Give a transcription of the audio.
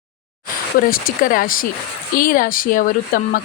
ವೃಶ್ಚಿಕ ರಾಶಿ. ಈ ರಾಶಿಯವರು ತಮ್ಮ.